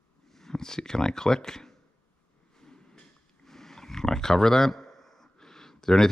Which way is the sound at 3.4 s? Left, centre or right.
Centre.